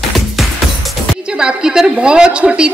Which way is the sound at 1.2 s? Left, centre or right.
Right.